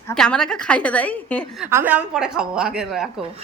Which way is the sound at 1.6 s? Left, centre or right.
Centre.